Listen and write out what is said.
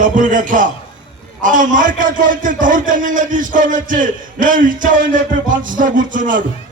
డబ్బులు గట్లా ఆ మార్కెట్లో వచ్చి దౌర్జన్యంగా తీసుకొని వచ్చి మేము ఇచ్చామని చెప్పి పంచుతా కూర్చున్నాడు.